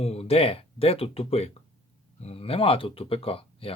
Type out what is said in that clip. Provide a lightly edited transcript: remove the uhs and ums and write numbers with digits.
Де? Де тут тупик? Нема тут тупика.